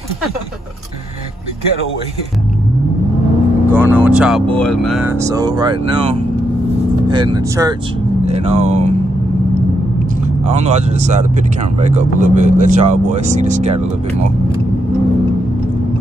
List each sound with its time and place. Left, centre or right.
3.7 s speech: centre
7.1 s speech: centre
10.4 s speech: centre